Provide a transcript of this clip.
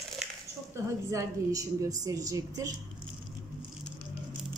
Çok daha güzel gelişim gösterecektir.